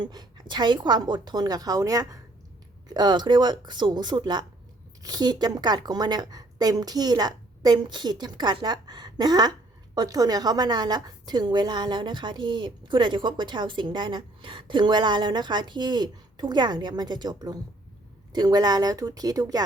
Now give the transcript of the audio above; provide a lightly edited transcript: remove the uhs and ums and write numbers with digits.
ใช้ความอดทนกับเขาเนี่ย เขาเรียกว่าสูงสุดละ ขีดจำกัดของมันเนี่ยเต็มที่ละ เต็มขีดจำกัดแล้วนะคะอดทนกับเขามานานแล้ว ถึงเวลาแล้วนะคะที่คุณอาจจะคบกับชาวสิงห์ได้นะ ถึงเวลาแล้วนะคะที่ทุกอย่างเนี่ยมันจะจบลง ถึงเวลาแล้วทุกที่ทุกอย่าง